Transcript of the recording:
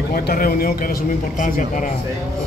Con esta reunión que es de suma importancia para los